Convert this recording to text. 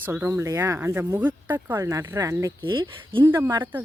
சொல்கிறோம் இல்லையா, அந்த முகூர்த்தக்கால் நடுற அன்னைக்கு இந்த மரத்தை.